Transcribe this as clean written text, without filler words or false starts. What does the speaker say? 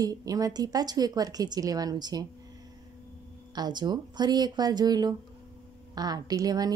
એમાંથી પાછું એકવાર ખેંચી લેવાનું છે. આ જો ફરી એકવાર જોઈ લો, આ આંટી લેવાની.